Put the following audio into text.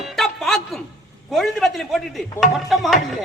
பாக்கும் கொழுந்து பத்தில போட்டுட்டு மொட்டை மாடியில.